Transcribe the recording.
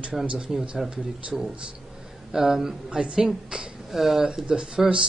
Terms of new therapeutic tools. I think the first